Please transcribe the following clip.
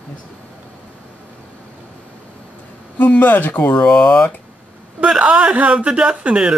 The magical rock. But I have the Detonator.